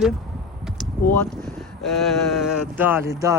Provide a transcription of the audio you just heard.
От. Далі.